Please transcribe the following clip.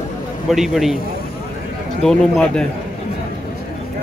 बड़ी बड़ी हैं, दोनों मादे हैं।